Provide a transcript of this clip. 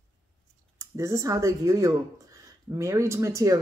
This is how they view you. Marriage material.